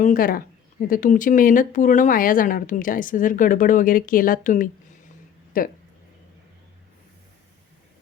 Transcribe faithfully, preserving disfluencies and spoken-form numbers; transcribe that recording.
करा, नाही तर तुमची मेहनत पूर्ण वाया जाणार तुमच्या, असं जर गडबड वगैरे केलात तुम्ही तर.